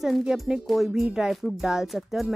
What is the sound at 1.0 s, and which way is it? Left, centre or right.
Speech, centre.